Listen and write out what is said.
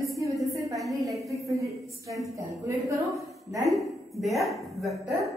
इसकी वजह से पहले electric field strength calculate करो, then their vector.